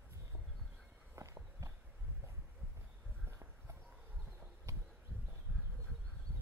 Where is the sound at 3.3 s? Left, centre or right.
Right.